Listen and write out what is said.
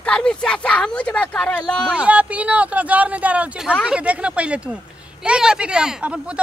करबी चाचा हमहूँ जेबै करै ला। बुढ़िया पीना तोरा जर नहीं दे रहल छी, पी के देखना पहिले तू। एक बार पी के अपन पुतोह।